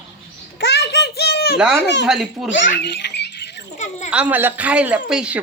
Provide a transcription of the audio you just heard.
लहानच झाली पोरगी. आम्हाला खायला पैसे.